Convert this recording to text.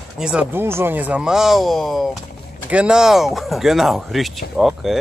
Nie za dużo, nie za mało. Genau. Genau, richtig, okej.